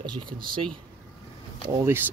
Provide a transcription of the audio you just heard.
As you can see, all this